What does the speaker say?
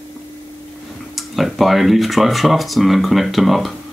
Like buy leaf drive shafts and then connect them up.